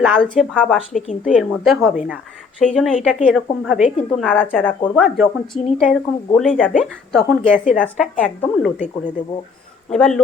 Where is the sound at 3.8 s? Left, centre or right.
Left.